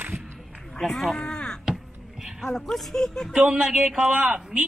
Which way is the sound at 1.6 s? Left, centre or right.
Centre.